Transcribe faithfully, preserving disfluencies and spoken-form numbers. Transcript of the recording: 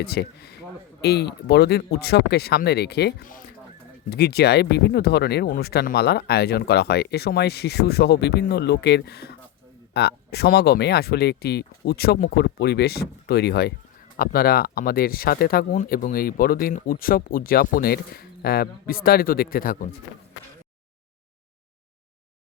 এই বড়দিন উৎসবকে সামনে রেখে গির্জায় বিভিন্ন ধরনের অনুষ্ঠানমালার আয়োজন করা হয়। এ সময় শিশুসহ বিভিন্ন লোকের সমাগমে আসলে একটি উৎসবমুখর পরিবেশ তৈরি হয়। আপনারা আমাদের সাথে থাকুন এবং এই বড়দিন উৎসব উদযাপনের বিস্তারিত দেখতে থাকুন।